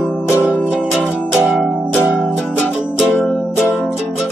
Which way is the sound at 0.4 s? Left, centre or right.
Left.